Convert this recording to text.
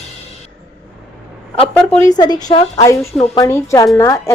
Upper police अधीक्षक आयुष नोपाणी, जालना.